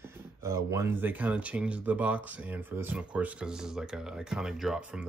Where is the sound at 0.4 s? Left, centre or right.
Centre.